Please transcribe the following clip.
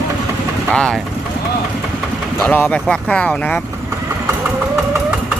ไป เดี๋ยวรอไปควักข้าวนะครับ